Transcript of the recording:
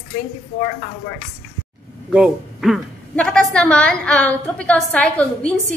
24 hours. Go! Nakataas naman ang Tropical Cyclone Wind.